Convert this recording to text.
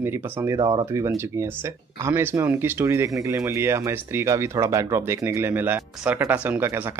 मेरी पसंदीदा औरत भी बन चुकी हैं इससे। हमें इसमें उनकी स्टोरी देखने के लिए मिली है, हमें स्त्री का भी थोड़ा बैकड्रॉप देखने के लिए मिला है, सरकटा से उनका कैसा।